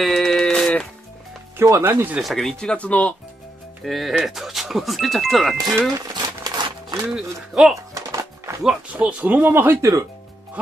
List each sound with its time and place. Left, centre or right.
0.0 s music: centre
1.6 s speech: right
2.1 s speech: centre
3.8 s speech: centre
5.8 s vehicle: right
7.2 s speech: centre
7.9 s music: right
8.9 s speech: centre
9.8 s speech: right